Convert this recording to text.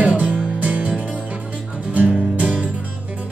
(no speech)